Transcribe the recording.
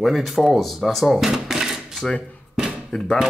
When it falls, that's all. See, it bounces.